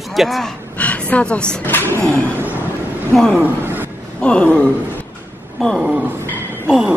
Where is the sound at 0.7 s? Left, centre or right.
Left.